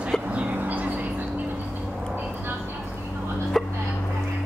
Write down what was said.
You need to say something.